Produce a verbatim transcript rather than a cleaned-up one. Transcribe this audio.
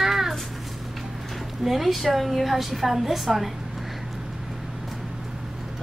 Lenny's showing you how she found this on it.